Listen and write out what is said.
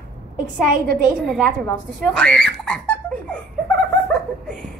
Ik zei dat deze met water was, dus veel geluk.